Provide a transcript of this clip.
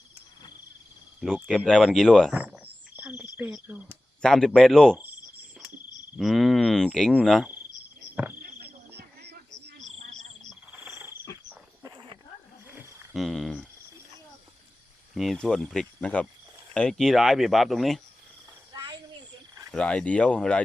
ลูกเก็บได้วันกี่โลอะ 38 โล 38 โล เก่งนะ นี่สวนพริกนะครับ ไอ้กี่ไร่พี่ป๊าบตรงนี้ ไร่เดียว ไร่